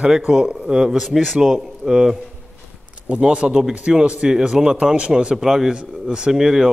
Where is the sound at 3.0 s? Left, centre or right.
Right; by 5.7 s centre.